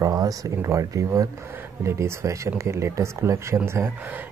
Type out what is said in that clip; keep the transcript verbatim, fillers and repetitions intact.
Brass embroidery work, ladies fashion के latest collections हैं।